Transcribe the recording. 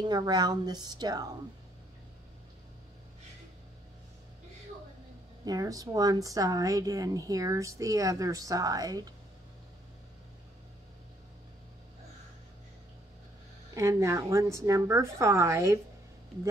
Around the stone. There's one side and here's the other side. And that one's number 5.